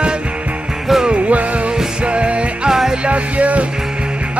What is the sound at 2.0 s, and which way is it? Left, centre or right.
Music, right.